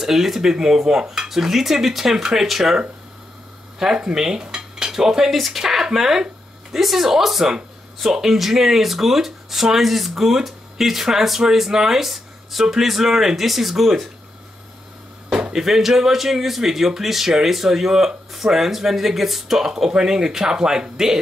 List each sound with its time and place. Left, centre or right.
0.0 s speech: centre
3.8 s speech: centre
4.1 s cutlery: centre
5.3 s speech: centre
15.5 s speech: centre